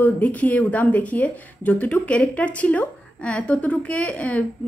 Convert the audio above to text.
দেখিয়ে, উদাম দেখিয়ে যতটুকু ক্যারেক্টার ছিল ততটুকুকে।